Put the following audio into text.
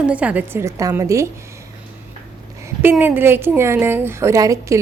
ഒന്ന് ചതച്ചെടുത്താൽ മതി. പിന്നെ ഇതിലേക്ക് ഞാൻ ഒരു 1/2 കിലോ.